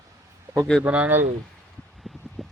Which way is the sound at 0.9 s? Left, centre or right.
Right.